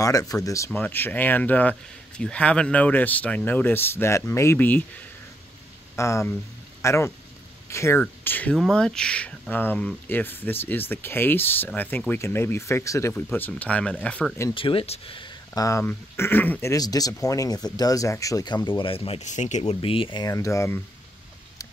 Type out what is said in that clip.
Got it for this much. And if you haven't noticed, I noticed that maybe I don't care too much if this is the case, and I think we can maybe fix it if we put some time and effort into it. It is disappointing if it does actually come to what I might think it would be, and